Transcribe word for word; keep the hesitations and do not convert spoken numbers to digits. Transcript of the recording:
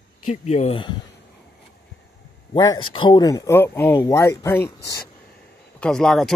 Keep your wax coating up on white paints, because like I told